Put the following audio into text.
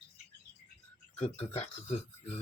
กึกกึกกักกึกกึก